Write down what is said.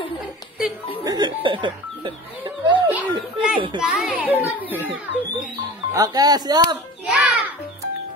Oke, siap. Siap.